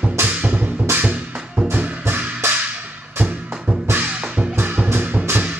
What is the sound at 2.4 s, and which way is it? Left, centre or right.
Music, right.